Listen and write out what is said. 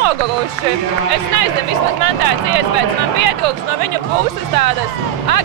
Noguruši. Es nezinu, vismaz man tāds iespējas, man pietrūkst no viņu puses tādas.